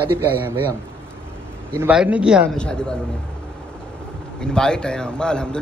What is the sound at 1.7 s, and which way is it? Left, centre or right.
A man's voice, centre.